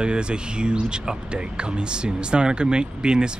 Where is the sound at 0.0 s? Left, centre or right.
Right.